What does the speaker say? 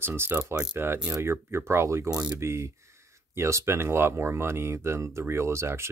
And stuff like that, you know, you're probably going to be, you know, spending a lot more money than the reel is actually.